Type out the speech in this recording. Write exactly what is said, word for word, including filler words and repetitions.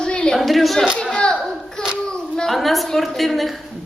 Андрюша, а на спортивних.